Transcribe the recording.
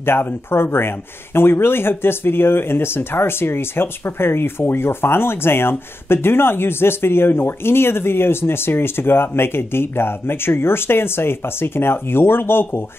Diving program. And we really hope this video and this entire series helps prepare you for your final exam, but do not use this video nor any of the videos in this series to go out and make a deep dive. Make sure you're staying safe by seeking out your local